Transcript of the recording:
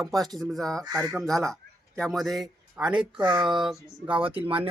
पाच डिसेंबरचा कार्यक्रम झाला. त्यामध्ये अनेक गावातील मान्य.